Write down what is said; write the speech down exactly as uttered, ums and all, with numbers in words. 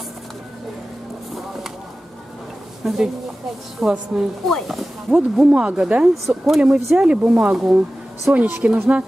Смотри, классные. Ой. Вот бумага, да? Коля, мы взяли бумагу. Сонечке нужна.